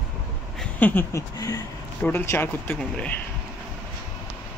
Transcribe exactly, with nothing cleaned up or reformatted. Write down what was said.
Total चार कुत्ते घूम रहे हैं।